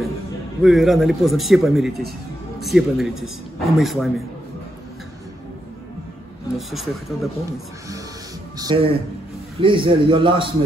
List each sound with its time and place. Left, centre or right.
0.6 s a man's voice: centre
6.5 s a man's voice: centre
8.5 s a man's voice: centre